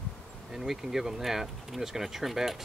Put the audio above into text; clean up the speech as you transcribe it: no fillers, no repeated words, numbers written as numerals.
And we can give them that. I'm just going to trim back